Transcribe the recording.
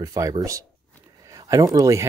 Fibers. I don't really